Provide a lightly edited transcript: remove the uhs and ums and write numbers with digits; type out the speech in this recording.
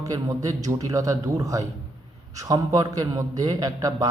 মধ্যে জটিলতা দূর হয়, সম্পর্কের মধ্যে একটা।